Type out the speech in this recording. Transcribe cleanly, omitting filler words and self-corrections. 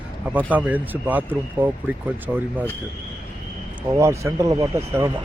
அப்போ தான் எழுந்திரிச்சு பாத்ரூம் போக பிடிக்க கொஞ்சம் சௌகரியமாக இருக்குது. ஒவ்வொரு சென்டரில் போட்டால் சிரமம்.